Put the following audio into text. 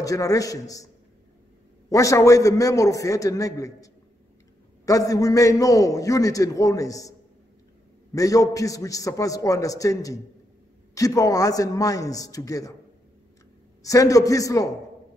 Generations. Wash away the memory of hate and neglect, that we may know unity and wholeness. May your peace, which surpasses all understanding, keep our hearts and minds together. Send your peace, Lord.